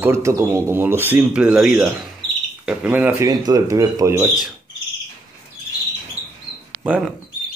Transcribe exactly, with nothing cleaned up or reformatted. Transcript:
Corto como, como lo simple de la vida. El primer nacimiento del primer pollo, macho. Bueno.